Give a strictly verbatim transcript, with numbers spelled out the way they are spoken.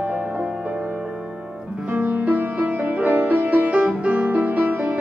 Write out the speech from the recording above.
(no speech)